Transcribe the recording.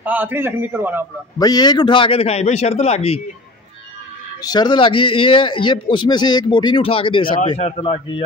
हाथ नहीं जख्मी करवाना अपना। भाई एक उठा के दिखाएं भाई, शर्त लागी, शर्त लागी। ये उसमें से एक बोटी नहीं उठा के दे सकते। शर्त लागी।